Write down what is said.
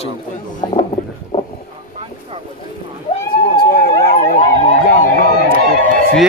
Fie.